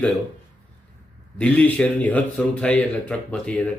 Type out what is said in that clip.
ગયો. દિલ્હી શહેરની હદ શરૂ થાય એટલે ટ્રકમાંથી એને.